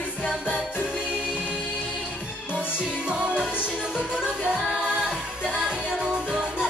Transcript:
Come back to me. もしも私の心がダイヤモンドな